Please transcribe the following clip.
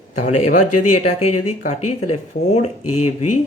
তাহলে এবার যদি এটাকে যদি কাটি, তাহলে 4ab।